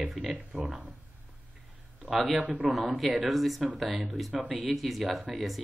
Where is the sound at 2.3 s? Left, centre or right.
Right.